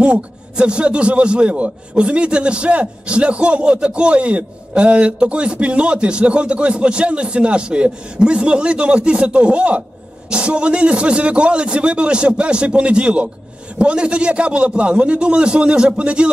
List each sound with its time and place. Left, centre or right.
0.0 s a man's voice: right